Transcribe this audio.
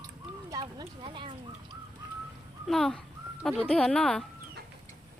Noj, noj tus twg noj.